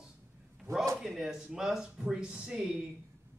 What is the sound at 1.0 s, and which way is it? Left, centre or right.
Speech, centre.